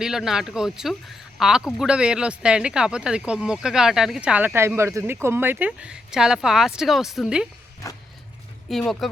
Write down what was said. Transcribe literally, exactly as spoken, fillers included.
నాటుకోవచ్చు. ఆకు కూడా వేర్లు వస్తాయండి. కాకపోతే అది మొక్క కావటానికి చాలా టైం పడుతుంది. కొమ్మ అయితే చాలా ఫాస్ట్గా వస్తుంది. ఈ మొక్క.